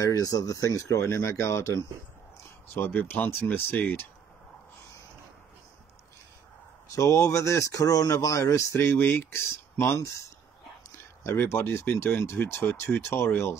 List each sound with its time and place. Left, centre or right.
0.0 s speech: left
2.7 s speech: left
7.0 s speech: left
11.2 s speech: left